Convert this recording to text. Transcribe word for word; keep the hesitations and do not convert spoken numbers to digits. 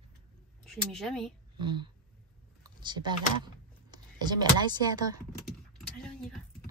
Je les mets jamais. Ừ. C'est pas grave. Để cho mẹ lái xe thôi. Allez, on y va.